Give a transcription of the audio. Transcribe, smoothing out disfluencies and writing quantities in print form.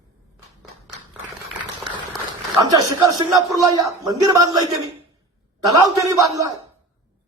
आमच्या शिखर शिंगणापूरला या, मंदिर बांधलंय त्यांनी, तलाव त्यांनी बांधलाय.